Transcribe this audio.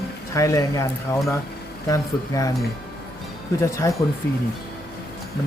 ใช้แรงงานเขานะ การฝึกงานนี่ คือจะใช้คนฟรีนี่ มัน